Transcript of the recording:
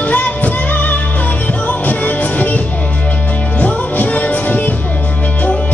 That time, loving all kinds of people, all kinds of people.